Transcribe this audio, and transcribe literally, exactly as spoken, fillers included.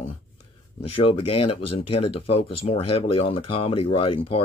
When the show began, it was intended to focus more heavily on the comedy writing part.